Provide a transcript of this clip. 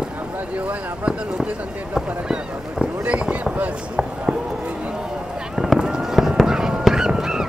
આપણા જે હોય ને, આપણા તો લોકેશન એટલો ફરક ના પડે, જોડે ગયું બસ.